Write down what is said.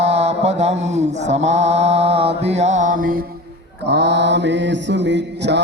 पदं समादियामि। कामेषु मिच्छा।